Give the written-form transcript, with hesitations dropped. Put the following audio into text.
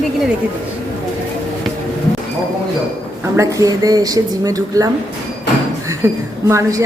কিনে রেখে দিই। আমরা খেয়ে দিয়ে এসে জিমে ঢুকলাম। মানুষে।